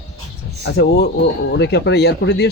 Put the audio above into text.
আচ্ছা, ওরে কি আপনারা এয়ারপোর্টে দিয়ে?